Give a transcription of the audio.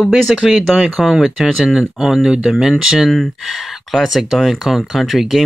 Basically, Donkey Kong returns in an all-new dimension. Classic Donkey Kong Country game.